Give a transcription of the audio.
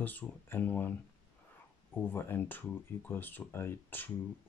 To N1 over N2 equals to I2.